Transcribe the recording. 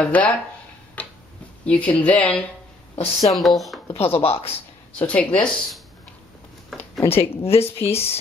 Have that, you can then assemble the Puzzlebox. So take this and take this piece.